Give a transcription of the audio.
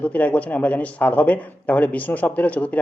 চতুর্থীর এক বচনে আমরা জানি সাধ হবে, তাহলে বিষ্ণু শব্দেরও চতুর্থীর।